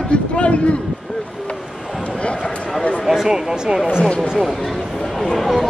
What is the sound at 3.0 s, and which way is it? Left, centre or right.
Speech, centre.